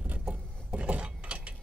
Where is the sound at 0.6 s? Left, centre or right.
Right.